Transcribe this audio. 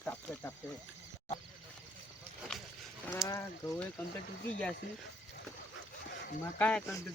તાપતે તાપતે. આ ઘઉં કમ્પ્લીટ ઉગી ગયા છે, મકાઈ કમ્પ્લીટ.